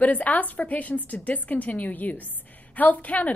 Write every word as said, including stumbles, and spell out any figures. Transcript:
but has asked for patients to discontinue use. Health Canada.